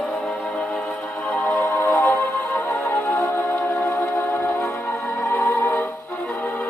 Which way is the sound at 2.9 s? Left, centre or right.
Left.